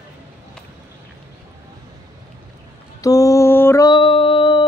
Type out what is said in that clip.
Turo.